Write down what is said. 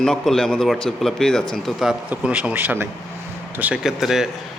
Knock করলে আমাদের হোয়াটসঅ্যাপগুলো পেয়ে যাচ্ছেন, তো তার তো কোনো সমস্যা নেই। তো সেক্ষেত্রে।